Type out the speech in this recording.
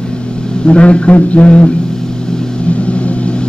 That I could.